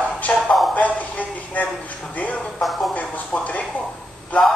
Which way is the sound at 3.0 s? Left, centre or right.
Left.